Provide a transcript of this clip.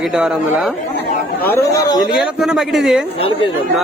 Bucket 600. ఎన్ని కేజీలు వస్తుందన్న బకెట్ ఇది?